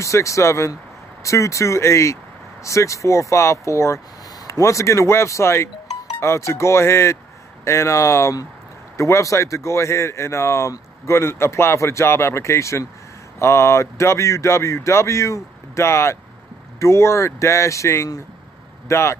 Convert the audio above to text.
267-228-6454. Once again, the website to go ahead and go to apply for the job application, www.doordashing.com.